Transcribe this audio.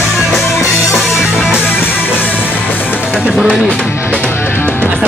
Gracias por venir. Hasta